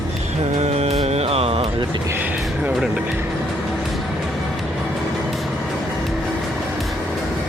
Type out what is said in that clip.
ആ കിട്ടി, അവിടെ ഉണ്ട്.